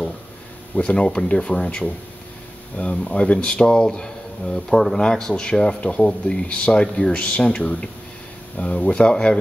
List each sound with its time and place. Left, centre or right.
0.7 s speech: left